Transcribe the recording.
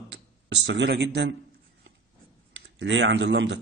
الصغيرة جدا اللي هي عند اللامدا.